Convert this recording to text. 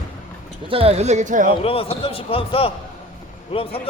괜찮아, 14개 차야. 우람아 3점 10 쏴. 우람 3점.